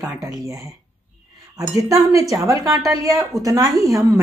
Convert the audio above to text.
का आटा लिया है। अब जितना हमने चावल का आटा लिया है उतना ही हम